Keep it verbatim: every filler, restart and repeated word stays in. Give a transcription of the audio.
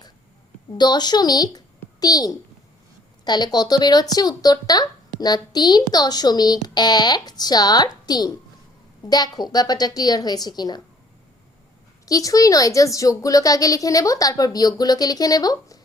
দশমিক তিন। তাহলে কত বেরোচ্ছে উত্তরটা? না, তিন দশমিক এক চার তিন। দেখো ব্যাপারটা ক্লিয়ার হয়েছে কিনা। কিছুই নয়, জাস্ট যোগগুলোকে আগে লিখে নেব, তারপর বিয়োগগুলোকে লিখে নেব।